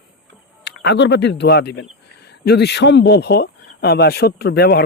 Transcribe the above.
আগরবাতির ধোঁয়া দিবেন যদি সম্ভব হয়, বা শত্রুর ব্যবহার।